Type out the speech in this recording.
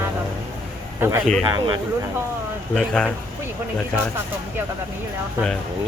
แบบ โอเค ทางมาถูก รุ่นพ่อ เหรอคะ ผู้หญิงคนหนึ่งที่ชอบสะสมเกี่ยวกับแบบนี้อยู่แล้วค่ะ เหรอ